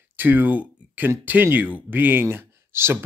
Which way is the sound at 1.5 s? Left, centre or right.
Right.